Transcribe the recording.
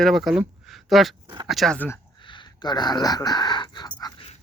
Bakalım. Dur. Aç ağzını. Gör Allah Allah. Bak.